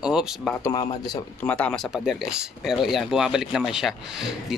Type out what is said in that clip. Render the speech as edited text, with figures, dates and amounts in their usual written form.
Oops, baka tumatama sa pader, guys. Pero yan, bumabalik naman siya.